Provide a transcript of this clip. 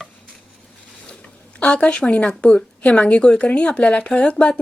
आकाशवाणी नागपूर. हेमांगी कुलकर्णी आपल्याला ठळक बातम्या.